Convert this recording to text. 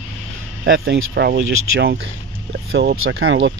That thing's probably just junk. That Phillips, I kind of looked